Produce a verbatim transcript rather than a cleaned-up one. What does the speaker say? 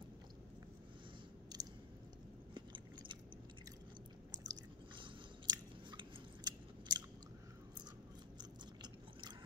(no speech)